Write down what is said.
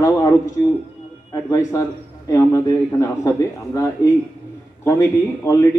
আরও কিছু অ্যাডভাইসার আমাদের এখানে হবে। আমরা এই কমিটি অলরেডি।